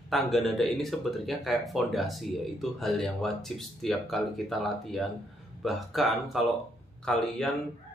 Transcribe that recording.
Tangga nada ini sebenarnya kayak fondasi ya, itu hal yang wajib setiap kali kita latihan. Bahkan kalau kalian